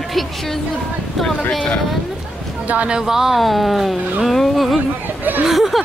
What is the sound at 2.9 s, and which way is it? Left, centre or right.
Speech, centre.